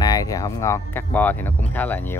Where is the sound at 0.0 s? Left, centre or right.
Centre.